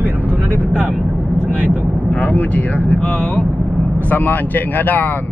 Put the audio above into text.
Betul ada ketam sungai tu. Oh, muji lah. Oh. Bersama Encik Ngadan.